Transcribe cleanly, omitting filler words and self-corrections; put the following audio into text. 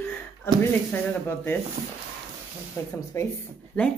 I'm really excited about this. Let's make some space. Let's